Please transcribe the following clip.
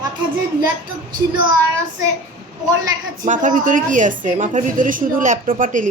মাথায় যে ল্যাপটপ ছিল আর আছে পড়ালেখা ছিল। মাথার ভিতরে কি আছে? মাথার ভিতরে শুধু ল্যাপটপ আর।